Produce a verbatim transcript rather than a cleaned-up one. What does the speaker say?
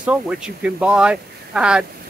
Which you can buy at